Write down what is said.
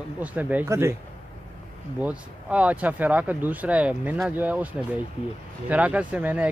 उसने बेच दिए बहुत। अच्छा, फिराकत दूसरा है, मिन्ना जो है उसने बेच दिए। फिराकत से मैंने।